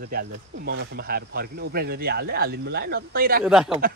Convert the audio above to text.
जति हाल्दैछु मोमोसम्म खाएर फर्किनु उफ्राइ जति हाल्दै हालिदिनु लाग्यो न त तै राख। राखौँ।